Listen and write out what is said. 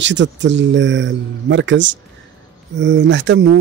أنشطة المركز نهتم.